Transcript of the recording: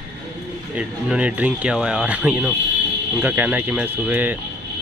इन्होंने ड्रिंक किया हुआ है और इनका कहना है कि मैं सुबह।